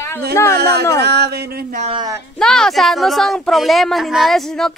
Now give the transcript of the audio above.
No es nada grave, no es nada. No, o sea, no son problemas ni nada de eso, sino que